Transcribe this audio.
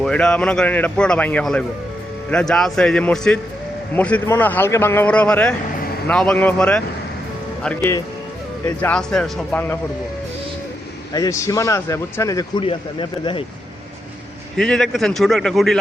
এটা মনে করেন এটা পুরোটা ভাঙ্গা ফেলাইব। এটা যা আছে এই যে মসজিদ, মসজিদ মনে হয় হালকা ভাঙ্গা পড়তে পারে, নাও ভাঙ্গা পারে আর কি। এই যা আছে সব ভাঙ্গা পড়বো। এই যে সীমানা আছে বুঝছেন, এই যে খুঁড়ি আছে, আমি আপনার দেখাই। এই যে দেখতেছেন ছোট একটা খুঁড়ি।